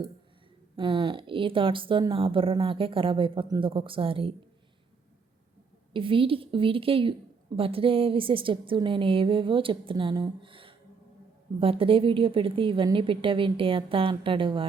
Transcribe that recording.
ఈ థాట్స్తో నా బుర్ర నాకే ఖరాబ్ అయిపోతుంది ఒక్కొక్కసారి. వీడికే బర్త్డే విషెస్ చెప్తూ నేను ఏవేవో చెప్తున్నాను. బర్త్డే వీడియో పెడితే ఇవన్నీ పెట్టావేంటి అత్త అంటాడు వాడు.